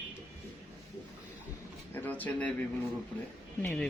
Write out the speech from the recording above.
এটা হচ্ছে নেভি ব্লুর উপরে। নেভি।